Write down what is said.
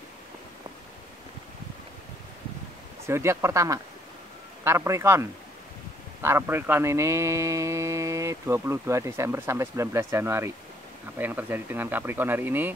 Zodiak pertama, Capricorn. Capricorn ini 22 Desember sampai 19 Januari. Apa yang terjadi dengan Capricorn hari ini?